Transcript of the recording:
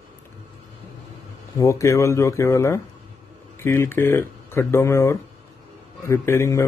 वो केबल जो केबल है कील के खड्डों में और रिपेयरिंग में।